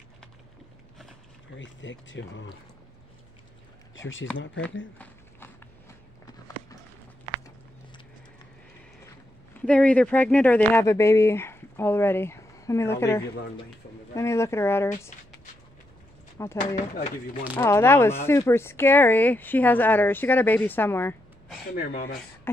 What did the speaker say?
Very thick too, huh? Sure she's not pregnant? They're either pregnant or they have a baby already. Let me look at her. Let me look at her udders. I'll tell you. I'll give you one more. Oh, that was super scary. She has udders. She got a baby somewhere. Come here, Mama.